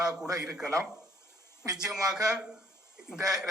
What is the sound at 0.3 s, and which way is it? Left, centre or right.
Speech, right.